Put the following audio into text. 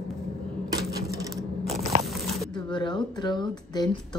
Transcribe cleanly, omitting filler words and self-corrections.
Добро утро от ден.